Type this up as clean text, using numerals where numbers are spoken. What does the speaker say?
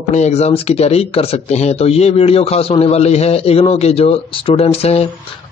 अपने एग्जाम्स की तैयारी कर सकते हैं। तो ये वीडियो खास होने वाली है इग्नू के जो स्टूडेंट्स हैं।